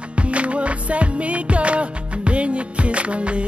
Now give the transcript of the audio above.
You upset me, girl, and then you kiss my lips.